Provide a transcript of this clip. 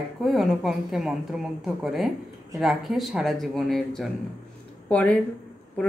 বাক্যই অনুপমকে মন্ত্রমুগ্ধ করে রাখে সারা জীবনের জন্য। পরের।